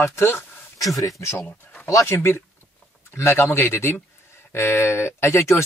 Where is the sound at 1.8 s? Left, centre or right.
Left.